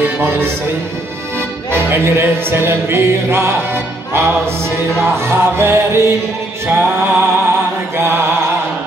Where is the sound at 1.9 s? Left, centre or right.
Right.